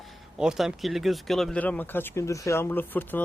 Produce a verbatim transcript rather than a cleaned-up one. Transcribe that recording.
Ortam kirli gözüküyor olabilir ama kaç gündür yağmurlu fırtına.